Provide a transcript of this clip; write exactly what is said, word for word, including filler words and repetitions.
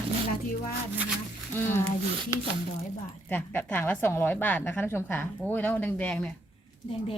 นราธิวาสนะคะ อืม อ่าอยู่ที่ สองร้อย บาท จ้ะกระถางละสองร้อยบาทนะคะท่านผู้ชมค่ะโอ้ยแล้วแดงๆเนี่ย แดง